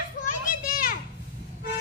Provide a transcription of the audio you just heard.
सोएंगे।